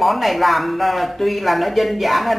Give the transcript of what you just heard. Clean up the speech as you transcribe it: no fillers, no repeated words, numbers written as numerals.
Món này làm tuy là nó dân dã.